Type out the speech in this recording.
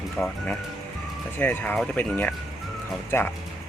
ก่อนนะ ถ้าแช่เช้าจะเป็นอย่างเงี้ย เขาจะ